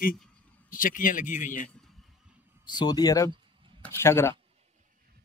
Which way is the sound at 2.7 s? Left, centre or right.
Centre.